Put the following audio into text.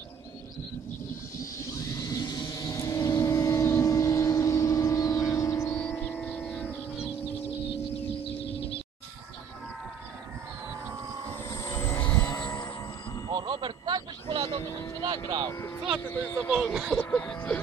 O, Robert, tak byś polatał, to bym cię nagrał. Co ty, to jest za wolno.